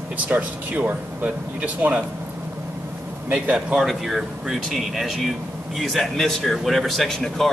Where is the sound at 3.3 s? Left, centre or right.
Centre.